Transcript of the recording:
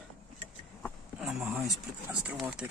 Намагаюсь продемонструвати.